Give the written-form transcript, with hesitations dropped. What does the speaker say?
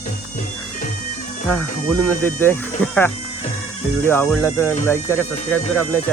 हा, बोलूनच देत. व्हिडिओ आवडला तर लाईक करा, सबस्क्राईब करा आपल्या.